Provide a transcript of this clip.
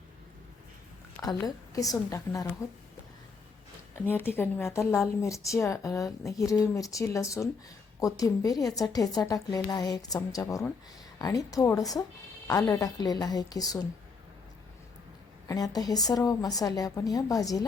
आलं किसून टाकणार आहोत. आणि या ठिकाणी मी आता लाल मिरची, हिरवी मिरची, लसूण, कोथिंबीर याचा ठेचा टाकलेला आहे एक चमचा भरून आणि थोडंसं आलं टाकलेलं आहे किसून. आणि आता हे सर्व मसाले आपण या भाजीला.